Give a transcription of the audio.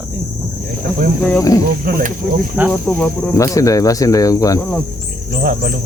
Basin day, basin day og kuan. Luha ba luha?